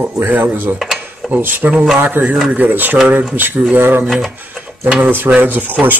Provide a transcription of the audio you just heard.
What we have is a little spindle locker here to get it started. We screw that on the end of the threads. Of course,